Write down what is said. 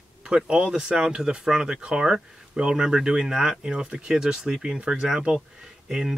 Put all the sound to the front of the car. We all remember doing that, you know, if the kids are sleeping, for example, in